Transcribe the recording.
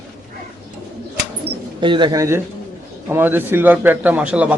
এই যে দেখেন, এই যে আমাদের সিলভার পেয়ারটা মাশাআল্লাহ।